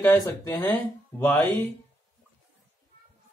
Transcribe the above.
कह सकते हैं y।